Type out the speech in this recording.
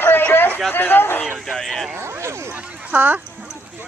Got that on video, Diane. Huh?